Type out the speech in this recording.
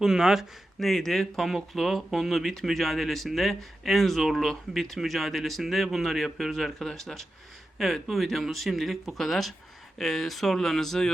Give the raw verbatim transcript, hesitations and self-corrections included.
Bunlar neydi? Pamuklu onlu bit mücadelesinde, en zorlu bit mücadelesinde bunları yapıyoruz arkadaşlar. Evet, bu videomuz şimdilik bu kadar. Ee, sorularınızı